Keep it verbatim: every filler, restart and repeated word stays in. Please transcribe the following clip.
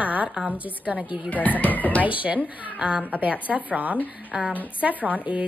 I'm just gonna give you guys some information um, about saffron. Um, saffron is